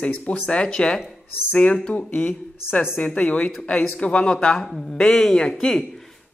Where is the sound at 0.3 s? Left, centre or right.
Left.